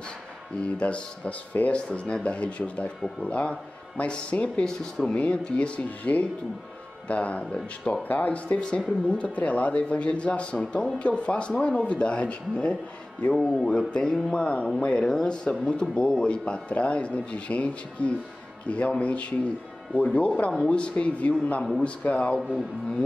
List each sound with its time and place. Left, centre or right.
0.6 s speech: left
4.6 s speech: centre
5.1 s speech: left
8.1 s speech: left
8.5 s speech: centre
13.3 s speech: centre; by 22.4 s left